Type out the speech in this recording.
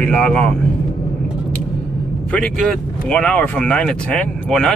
We log on. Pretty good 1 hour from 9 to 10. Well, not